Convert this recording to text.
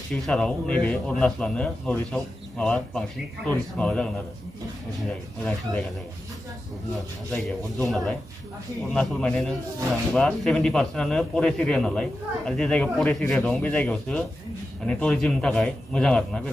फिउचाराव नैबे अरुणाचलानो नर्थ इस्टआव माबा बांसिन टुरिस्ट माबा जागोन आरो, मोजांसिन जायगा, मोजांसिन जायगा जागोन बेखौ बुङो आरोना। जायगाया बहुद दं नालाय अरुणाचल, माने नों बुंनो थाङोबा 70%आनो फरेस्ट एरिया नालाय, आरो जे जायगायाव फरेस्ट एरिया दं बे जायगायावसो माने टुरिजिमनि थाखाय मोजां आरोना।